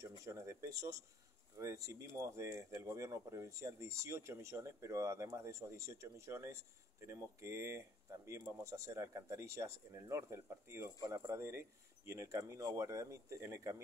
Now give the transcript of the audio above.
Millones de pesos. Recibimos desde el gobierno provincial 18 millones, pero además de esos 18 millones tenemos que también vamos a hacer alcantarillas en el norte del partido, en Juana Pradere, y en el camino a Guardamite, en el camino.